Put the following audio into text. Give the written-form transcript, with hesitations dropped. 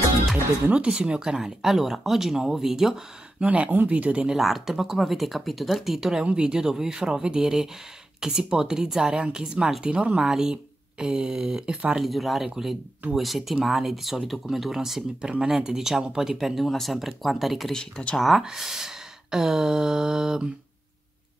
E benvenuti sul mio canale. Allora, oggi nuovo video, non è un video di nail art, ma come avete capito dal titolo è un video dove vi farò vedere che si può utilizzare anche smalti normali e farli durare quelle 2 settimane, di solito come dura un semipermanente, diciamo, poi dipende una sempre quanta ricrescita c'ha.